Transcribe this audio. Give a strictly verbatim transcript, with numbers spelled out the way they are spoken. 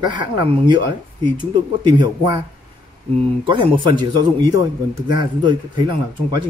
Các hãng làm bằng nhựa ấy, thì chúng tôi cũng có tìm hiểu qua, uhm, có thể một phần chỉ do dụng ý thôi, còn thực ra chúng tôi thấy rằng là trong quá trình.